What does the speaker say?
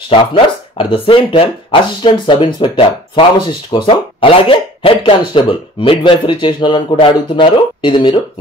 Staff nurse, at the same time assistant sub inspector pharmacist కోసం, అలాగే head constable mid వైఫరీ చేసిన వాళ్ళని కూడా అడుగుతున్నారు. ఇది మీరు